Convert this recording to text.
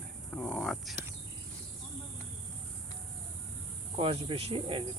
ও আচ্ছা। কষ বেশি, এই যে।